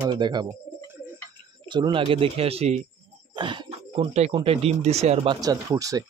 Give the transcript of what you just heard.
আপনাদের দেখাবো। চলুন আগে দেখে আসি কোনটায় কোনটায় ডিম দিছে আর বাচ্চা ফুটছে।